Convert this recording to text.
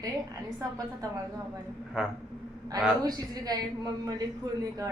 आणि सोपाच होता मला झोपायला. आणि उशीची काय मम्मी मला फोन.